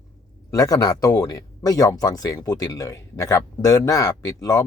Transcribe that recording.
และก็นาโต้เนี่ยไม่ยอมฟังเสียงปูตินเลยนะครับเดินหน้าปิดล้อม